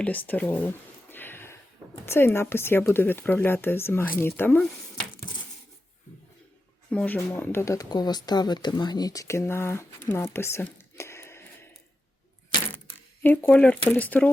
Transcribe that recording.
Полістиролу. Цей напис я буду відправляти з магнітами. Можемо додатково ставити магнітики на написи. І колір полістиролу.